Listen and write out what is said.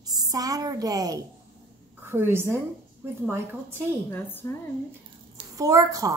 Saturday, Cruising with Michael T. That's right. 4 o'clock.